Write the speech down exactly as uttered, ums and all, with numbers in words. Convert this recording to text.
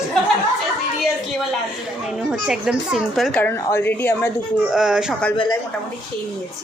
Seriously এবার lunch menu হচ্ছে একদম সিম্পল, কারণ অলরেডি আমরা দুপুর আহ, সকালবেলায় মোটামুটি খেয়ে নিয়েছি।